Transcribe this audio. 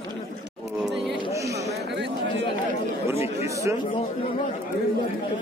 1200 so'm.